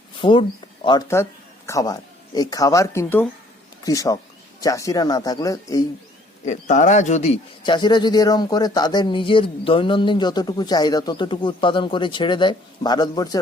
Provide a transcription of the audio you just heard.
Food অর্থাৎ খাবার, এই খাবার কিন্তু কৃষক চাষিরা না থাকলে তারা যদি, চাষিরা যদি এরকম করে তাদের নিজের দৈনন্দিন যতটুকু চাহিদা ততটুকু উৎপাদন করে ছেড়ে দেয়, ভারতবর্ষের।